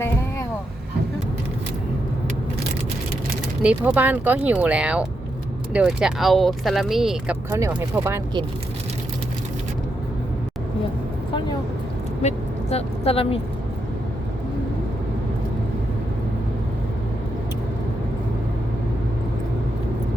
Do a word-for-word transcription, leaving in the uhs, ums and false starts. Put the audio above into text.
แล้ว นี่พ่อบ้านก็หิวแล้ว เดี๋ยวจะเอาซาลามี่กับข้าวเหนียวให้พ่อบ้านกิน Ja, ข้าวเหนียว Mit Salami.